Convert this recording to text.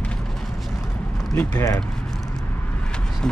Leak pad.